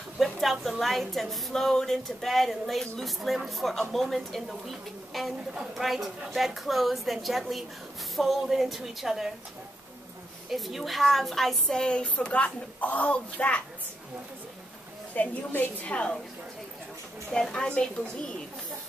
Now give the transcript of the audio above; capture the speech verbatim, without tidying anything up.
Whipped out the light and flowed into bed and lay loose-limbed for a moment in the weak end bright bedclothes, then gently folded into each other. If you have, I say, forgotten all that, then you may tell, then I may believe.